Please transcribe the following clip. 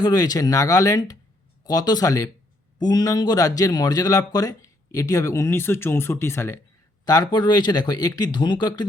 রয়েছে নাগাল্যান্ড কত সালে পূর্ণাঙ্গ রাজ্যের মর্যাদা লাভ করে? এটি হবে 1964 সালে। তারপর রয়েছে দেখো, একটি ধনুকাকৃতি।